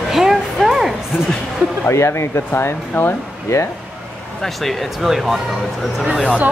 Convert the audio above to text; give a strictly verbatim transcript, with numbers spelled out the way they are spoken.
Hair first. Are you having a good time, Helen? Yeah? It's actually, it's really hot though. It's, it's a really hot so